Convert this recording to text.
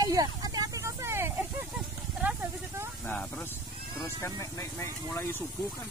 Iya, hati-hati kok sih. Terus habis itu? Nah, terus kan nek mulai subuh kan.